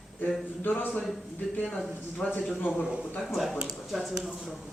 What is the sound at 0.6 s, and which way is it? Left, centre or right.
Speech, left.